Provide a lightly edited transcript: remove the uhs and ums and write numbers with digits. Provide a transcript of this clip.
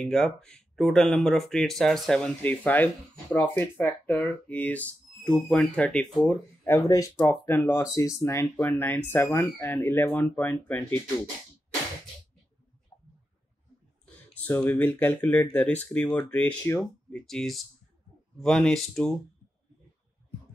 Up. Total number of trades are 735. Profit factor is 2.34. Average profit and loss is 9.97 and 11.22. So we will calculate the risk reward ratio, which is 1:.